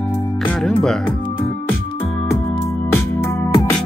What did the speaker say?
Caramba!